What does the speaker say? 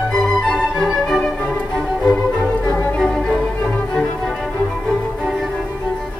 (no speech)